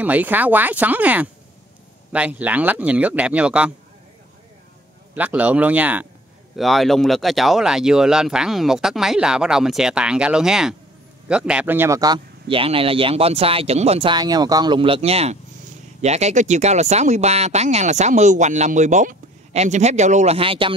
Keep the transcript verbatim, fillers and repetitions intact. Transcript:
Mỹ khá quái xoắn ha. Đây, lạng lách nhìn rất đẹp nha bà con. Lắc lượng luôn nha. Rồi lùng lực ở chỗ là vừa lên khoảng một tấc mấy là bắt đầu mình xè tàn ra luôn ha. Rất đẹp luôn nha bà con. Dạng này là dạng bonsai, chuẩn bonsai nha bà con, lùng lực nha. Dạ cây có chiều cao là sáu mươi ba, tán ngang là sáu mươi, hoành là mười bốn. Em xin phép giao lưu là hai trăm.